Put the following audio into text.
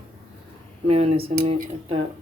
Mayonnaise আমি একটা।